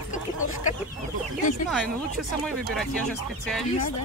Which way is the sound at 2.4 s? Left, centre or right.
Centre.